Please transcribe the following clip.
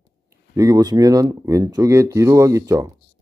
여기 보시면은 왼쪽에 뒤로 가기 있죠.